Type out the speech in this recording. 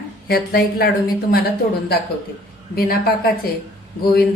ह्यातला एक लाडू मी तुम्हाला तोडून दाखवते. बिना पाकाचे गोविंद.